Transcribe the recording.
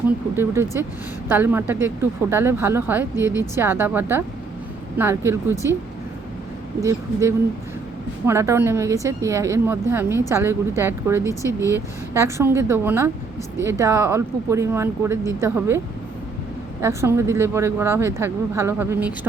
ফুটে উঠেছে। তালের মাঠটাকে একটু ফোটালে ভালো হয়। দিয়ে দিচ্ছি আদা বাটা, নারকেল কুচি। দিয়ে দেখুন ফোঁড়াটাও নেমে গেছে। দিয়ে এর মধ্যে আমি চালের গুঁড়িটা অ্যাড করে দিচ্ছি। দিয়ে একসঙ্গে দেবো না, এটা অল্প পরিমাণ করে দিতে হবে। একসঙ্গে দিলে পরে গড়া হয়ে থাকবে, ভালোভাবে মিক্সড।